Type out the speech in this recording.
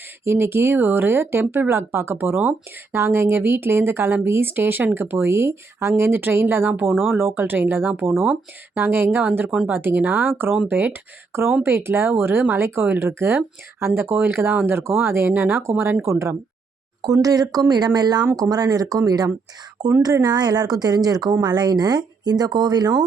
இன்றைக்கி ஒரு temple vlog பார்க்க போகிறோம். நாங்கள் எங்கள் வீட்டிலேருந்து கிளம்பி ஸ்டேஷனுக்கு போய் அங்கேருந்து ட்ரெயினில் தான் போனோம். லோக்கல் ட்ரெயினில் தான் போனோம். நாங்கள் எங்கே வந்திருக்கோம்னு பார்த்தீங்கன்னா குரோம்பேட். குரோம்பேட்டில் ஒரு மலைக்கோவில் இருக்குது. அந்த கோவிலுக்கு தான் வந்திருக்கோம். அது என்னென்னா குமரன் குன்றம். குன்றிருக்கும் இடமெல்லாம் குமரன் இருக்கும் இடம். குன்றுனா எல்லாருக்கும் தெரிஞ்சிருக்கும் மலைன்னு. இந்த கோவிலும்.